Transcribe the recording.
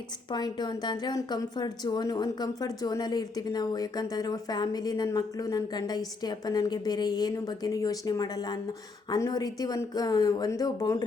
Next point ಅಂತ ಅಂದರೆ ಒಂದು ಕಂಫರ್ಟ್ ಝೋನು. ಒಂದು ಕಂಫರ್ಟ್ ಝೋನಲ್ಲಿ ಇರ್ತೀವಿ ನಾವು. ಯಾಕಂತಂದರೆ ಒಂದು ಫ್ಯಾಮಿಲಿ, ನನ್ನ ಮಕ್ಕಳು, ನನ್ನ ಗಂಡ ಇಷ್ಟೇ ಅಪ್ಪ, ನನಗೆ ಬೇರೆ ಏನು ಬಗ್ಗೆಯೂ ಯೋಚನೆ ಮಾಡಲ್ಲ ಅನ್ನೋ ರೀತಿ ಒಂದು ಬೌಂಡ್ರಿ.